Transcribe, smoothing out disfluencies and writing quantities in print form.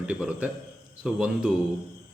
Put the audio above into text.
ಬರುತ್ತೆ. ಸೊ ಒಂದು.